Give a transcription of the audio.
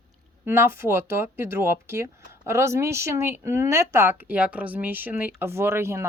На фото підробки розміщений не так, як розміщений в оригіналі.